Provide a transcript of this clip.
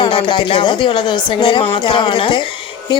ഉണ്ടാക്കത്തില്ല. അവധിയുള്ള ദിവസങ്ങളിൽ മാത്രമാണ് ഈ.